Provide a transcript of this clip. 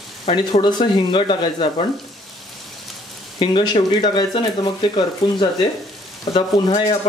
आणि थोडंसं हिंग टाकायचं आपण. हिंग शेवटी टाकायचं, नाही तर मग ते करपून जाते. आता पुन्हा हे आपण